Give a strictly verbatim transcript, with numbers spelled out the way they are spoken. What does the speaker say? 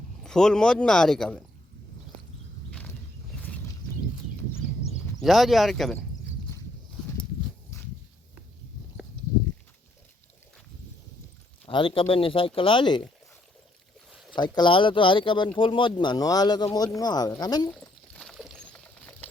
ફૂલ મોજમાં હારિકાબેન. જાજો હારિકાબેન. હારિકાબેનની સાયકલ હાલી. સાયકલ હાલે તો હારિકાબેન ફૂલ મોજમાં, ન હાલે તો મોજ ન આવે. કાબેન.